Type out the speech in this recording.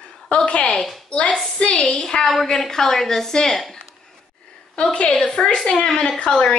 Okay, let's see how we're going to color this in. Okay, the first thing I'm going to color